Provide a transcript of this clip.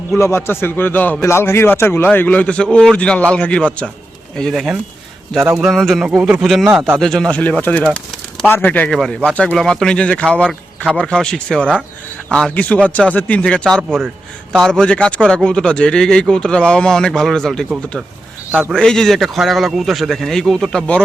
সবগুলো বাচ্চা সেল করে দেওয়া হবে। লাল খাকির বাচ্চাগুলো, এগুলো হইতেছে অরিজিনাল লাল খাকির বাচ্চা। এই যে দেখেন, যারা উড়ানোর জন্য কবুতর খুঁজেন না, তাদের জন্য আসলে বাচ্চাদের পারফেক্ট একেবারে। বাচ্চাগুলো মাত্র নিজে নিজে খাবার খাওয়া শিখছে ওরা। আর কিছু বাচ্চা আছে 3 থেকে 4 পরের। তারপরে যে কাজ করা কবুতরটা, যে এই কবুতরটা বাবা মা অনেক ভালো রেজাল্ট এই কবুতরটার। তারপরে এই যে একটা খয়রা গলা কবুতর সে দেখেন, এই কবুতরটা বড়।